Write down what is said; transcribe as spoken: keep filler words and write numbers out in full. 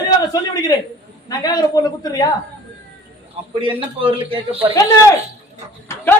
தெளிவாக சொல்லி விடுகிறேன். நான் கேக்குற பொருளை குத்துறியா? அப்படி என்ன பொருள் கேட்க போறீங்க? கண்ணு.